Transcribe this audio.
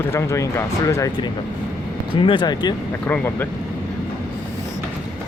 대장정인가 순례자의 길인가 국내자의 길? 그런 건데.